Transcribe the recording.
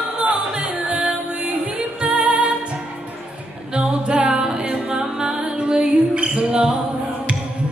Moment that we met, no doubt in my mind where you belong.